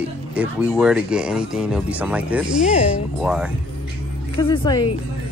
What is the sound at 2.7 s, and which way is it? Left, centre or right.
Speech, centre.